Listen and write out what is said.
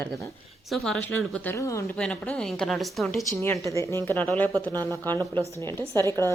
కదా. సో ఫారెస్ట్లో ఉండిపోతారు. ఉండిపోయినప్పుడు ఇంకా నడుస్తూ ఉంటే చిన్ని అంటది, నేను ఇంకా నడవలేకపోతున్నాను, నా కాళ్ళు నొప్పులు వస్తున్నాయి అంటే, సరే ఇక్కడ.